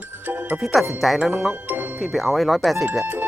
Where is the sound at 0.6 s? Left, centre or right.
Centre.